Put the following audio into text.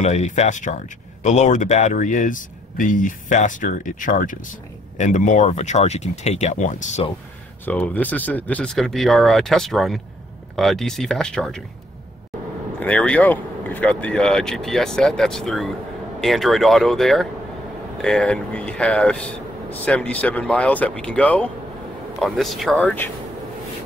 A fast charge. The lower the battery is, the faster it charges, and the more of a charge it can take at once. So this is going to be our test run, DC fast charging. And there we go. We've got the GPS set. That's through Android Auto there. And we have 77 miles that we can go on this charge.